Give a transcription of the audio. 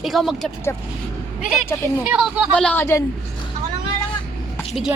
Ikaw mag-chop-chop. Chop-chopin mo. Wala ka dyan. Ako na nga lang ah. Video.